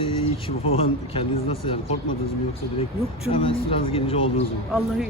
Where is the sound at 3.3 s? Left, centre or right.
Left.